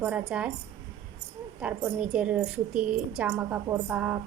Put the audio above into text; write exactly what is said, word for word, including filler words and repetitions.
করা যায়। তারপর নিজের সুতি জামা কাপড় বা।